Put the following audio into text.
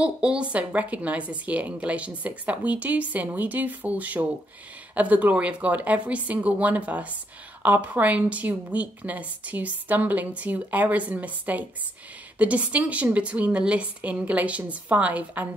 Also recognizes here in Galatians 6 that we do sin, we do fall short of the glory of God. Every single one of us are prone to weakness, to stumbling, to errors and mistakes. The distinction between the list in Galatians 5 and